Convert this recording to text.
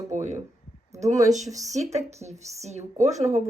Собою. Думаю, що всі такі, всі, у кожного.